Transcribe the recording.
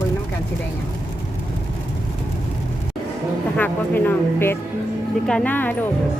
บิ่งนำกันสิได้หยัง ตาฮักบ่พี่น้อง เป็ดดิกาน่าลูก